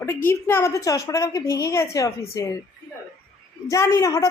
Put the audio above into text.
ওটা গিফট না, আমাদের চশমাটা কালকে ভেঙে গেছে অফিসের, জানি না হঠাৎ।